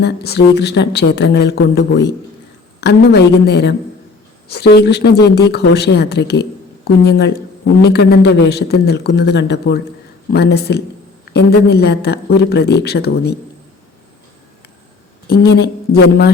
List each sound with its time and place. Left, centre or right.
0.0 s speech: left
15.3 s speech: left